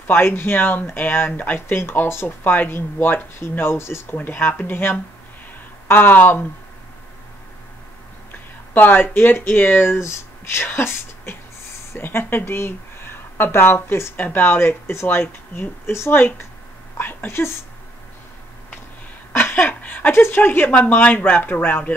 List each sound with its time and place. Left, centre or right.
0.0 s speech: left
1.8 s speech: left
8.3 s speech: left
14.1 s speech: left
19.3 s speech: left
20.7 s speech: left